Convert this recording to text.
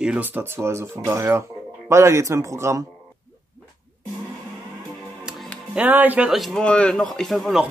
Eh Lust dazu, also von daher. Weiter geht's mit dem Programm. Ja, ich werde wohl noch.